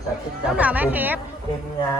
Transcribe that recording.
น้องหนาวไหมเคฟ ทีมงาน